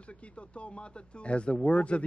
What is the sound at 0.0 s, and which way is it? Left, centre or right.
Speech, left.